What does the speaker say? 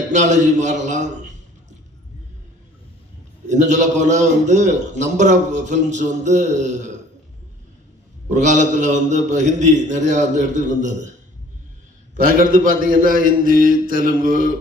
Technology மாறலாம். இன்னும் சொல்லப்போனால் வந்து number of films வந்து ஒரு காலத்தில் வந்து இப்போ ஹிந்தி நிறையா வந்து எடுத்துக்கிட்டு இருந்தது. இப்போ அதுக்கடுத்து பார்த்தீங்கன்னா ஹிந்தி, தெலுங்கு,